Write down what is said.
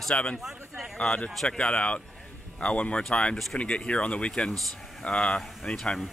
7th to check that out one more time. Just couldn't get here on the weekends anytime.